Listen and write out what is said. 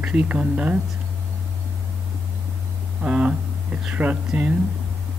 Click on that. Extracting.